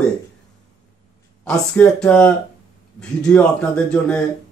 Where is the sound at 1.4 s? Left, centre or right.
Centre.